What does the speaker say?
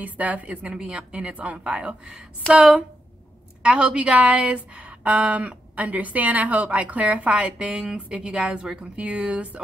Stuff is going to be in its own file. So I hope you guys understand. I hope I clarified things if you guys were confused.